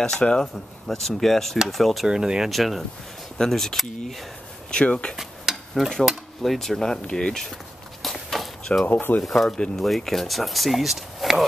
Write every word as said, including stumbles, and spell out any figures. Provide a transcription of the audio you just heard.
Gas valve and let some gas through the filter into the engine, and then there's a key, choke, neutral, blades are not engaged. So hopefully the carb didn't leak and it's not seized. Oh.